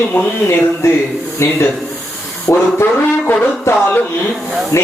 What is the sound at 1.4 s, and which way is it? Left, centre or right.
Speech, left.